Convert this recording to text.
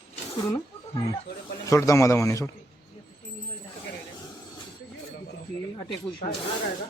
सोडू ना? सोड, दमादमाने सोड. ती अटॅक पोझिशन.